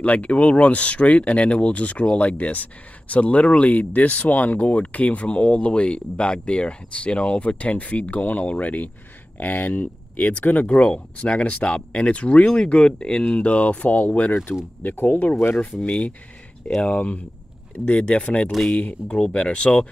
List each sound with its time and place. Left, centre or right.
0.0 s speech: left
10.7 s speech: left